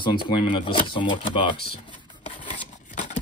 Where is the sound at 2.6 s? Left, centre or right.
Left.